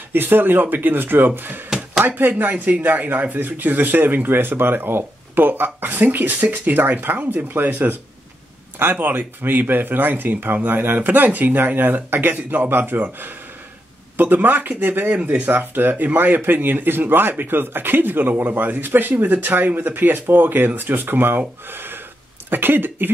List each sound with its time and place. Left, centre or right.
0.1 s speech: right
9.0 s speech: right
15.5 s speech: right